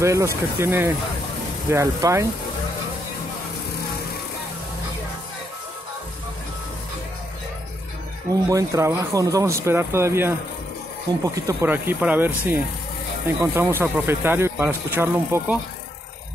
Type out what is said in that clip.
Modelos que tiene de Alpine. Un buen trabajo. Nos vamos a esperar todavía un poquito por aquí para ver si encontramos al propietario para escucharlo un poco.